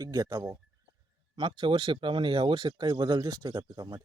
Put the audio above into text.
पीक घेता भाऊ. मागच्या वर्षीप्रमाणे ह्या वर्षीत काही बदल दिसतोय का पिकामध्ये?